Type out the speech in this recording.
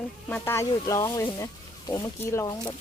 มาตาหยุดร้องเลยเห็นไหมโอ้เมื่อกี้ร้องแบบ